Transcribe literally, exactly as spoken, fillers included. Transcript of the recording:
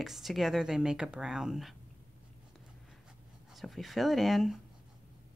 Mixed together, they make a brown. So if we fill it in,